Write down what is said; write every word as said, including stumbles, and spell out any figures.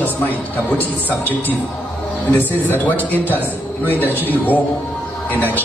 Mind tamboti it's subjective in the sense that what enters inoenda chiri raw and.